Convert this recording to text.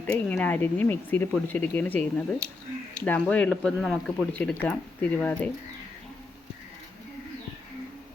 ഇങ്ങനെ അരിഞ്ഞ് മിക്സിയിൽ പൊടിച്ചെടുക്കുകയാണ് ചെയ്യുന്നത്. ഇതാകുമ്പോൾ എളുപ്പത്തിൽ നമുക്ക് പൊടിച്ചെടുക്കാം തിരുവാതെ.